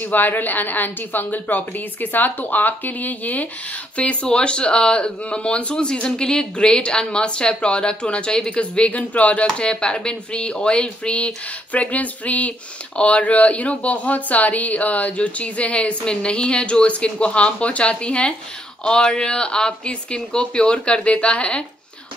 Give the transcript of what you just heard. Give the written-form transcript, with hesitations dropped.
Viral and anti fungal properties के साथ। तो आपके लिए ये face wash monsoon season के लिए great and must have product होना चाहिए, because vegan product है, paraben free, oil free, fragrance free और बहुत सारी जो चीज़ें हैं इसमें नहीं है जो स्किन को हार्म पहुंचाती हैं और आपकी स्किन को प्योर कर देता है।